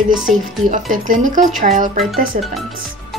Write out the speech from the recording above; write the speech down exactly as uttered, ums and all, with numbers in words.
The safety of the clinical trial participants.